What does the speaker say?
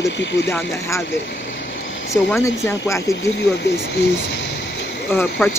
People down that have it. So one example I could give you of this is